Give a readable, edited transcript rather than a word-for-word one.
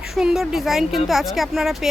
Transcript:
সুন্দর ডিজাইন কিন্তু আজকে আপনারা পেয়ে।